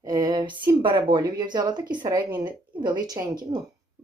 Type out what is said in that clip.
Сім бараболів я взяла, такі середні і величенькі. Ну,